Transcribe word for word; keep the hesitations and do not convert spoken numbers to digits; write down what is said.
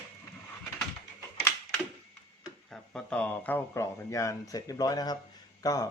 ครับพอต่อเข้ากล่องสัญญาณเสร็จเรียบร้อยนะครับ ก็